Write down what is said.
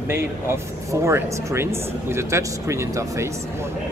Made of 4 screens with a touch screen interface.